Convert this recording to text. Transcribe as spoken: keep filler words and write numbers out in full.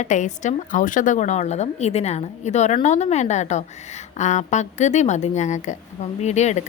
ടേസ്റ്റും ഔഷധ ഗുണമുള്ളതും ഇതിനാണ്. ഇത് ഒരെണ്ണമൊന്നും വേണ്ട കേട്ടോ, പകുതി മതി ഞങ്ങൾക്ക്. അപ്പം വീഡിയോ എടുക്കാം.